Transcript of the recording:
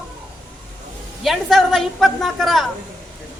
2024ರ.